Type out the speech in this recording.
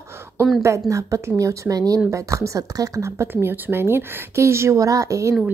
ومن بعد نهبط ل 180، من بعد 5 دقائق نهبط ل 180. كيجيو رائعين.